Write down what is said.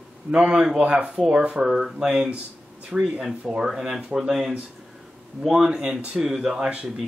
Normally we'll have 4 for lanes 3 and 4, and then for lanes 1 and 2 there'll actually be